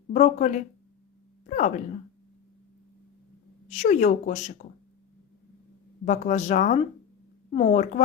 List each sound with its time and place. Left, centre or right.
0.1 s speech: left
3.7 s speech: centre
6.1 s speech: centre